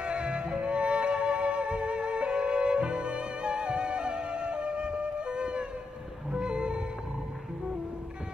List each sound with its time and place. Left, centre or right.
0.0 s music: right